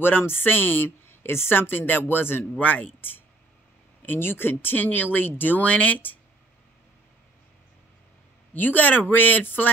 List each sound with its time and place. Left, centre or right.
0.0 s speech: left
4.0 s speech: left
8.5 s speech: left